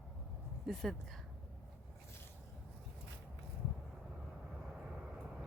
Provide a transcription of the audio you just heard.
दिसत का?